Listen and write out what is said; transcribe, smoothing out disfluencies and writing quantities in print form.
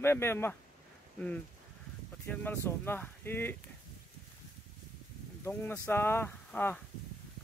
Em em a, Pathian malsawmna hi dawng nasa a.